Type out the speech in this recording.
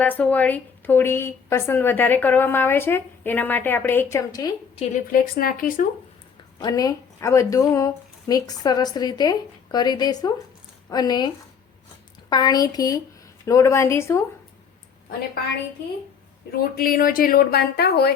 વાળી થોડી પસંદ વધારે કરવામાં આવે છે. એના માટે આપણે 1 ચમચી ચીલી ફ્લેક્સ નાખીશું અને આ બધું મિક્સ સરસ રીતે કરી દઈશું અને પાણીથી લોટ બાંધીશું. અને પાણીથી રોટલીનો જે લોટ બાંધતા હોય.